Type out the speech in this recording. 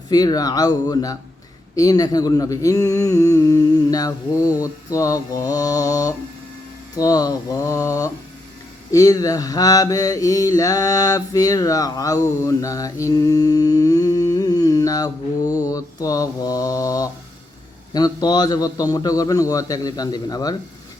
ফিরআউনা, in এখানে গুণ হবে, ইন্নাহু তাগা, তাগা। ইযহাব ইলা ফিরআউনা ইন্নাহু তাগা। এখানে ত জবর ত মোটো করবেন, গোয়াতে এক টান দিবেন। আবার।